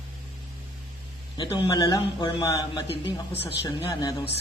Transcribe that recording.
Itong malalang or matinding akusasyon nga na itong